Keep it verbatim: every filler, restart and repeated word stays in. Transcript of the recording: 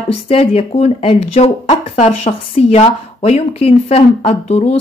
الأستاذ يكون الجو أكثر شخصية ويمكن فهم الدروس.